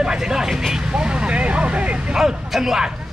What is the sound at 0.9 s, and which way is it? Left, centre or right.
Vehicle, right.